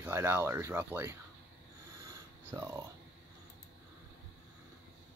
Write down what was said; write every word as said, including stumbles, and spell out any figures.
Five dollars roughly. So.